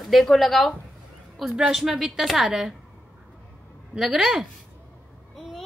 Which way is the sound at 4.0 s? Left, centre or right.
Centre.